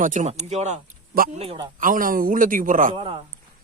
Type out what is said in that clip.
வச்சிருமா. இங்க வாடா. வா. உள்ள வாடா. அவன் உள்ள தூக்கி போடுறான். வாடா.